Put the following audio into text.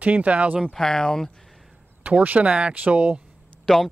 15,000 pound torsion axle dump